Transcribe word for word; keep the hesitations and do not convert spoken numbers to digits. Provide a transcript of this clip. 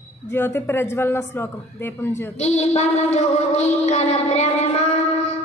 జ్యోతి ప్రజ్వలన శ్లోకం. దీపం జ్యోతి. దీపం జ్యోతి పరబ్రహ్మ.